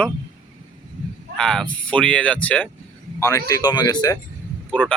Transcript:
হ্যাঁ, ফুরিয়ে যাচ্ছে, অনেকটাই কমে গেছে পুরোটা।